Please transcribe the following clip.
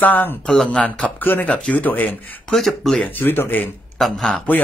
สร้างพลังงานขับเคลื่อนให้กับชีวิตตัวเอง เพื่อจะเปลี่ยนชีวิตตนเองต่างหากเพราะ